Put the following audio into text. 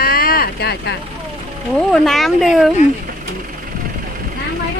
จ้าจ้า โอ้น้ำดื่ม น้ำไว้